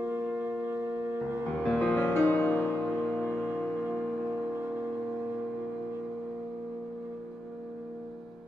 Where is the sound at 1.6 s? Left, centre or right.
Centre.